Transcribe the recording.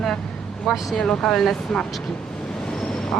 Właśnie lokalne smaczki.